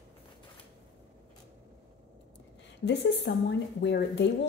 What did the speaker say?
This is someone where they will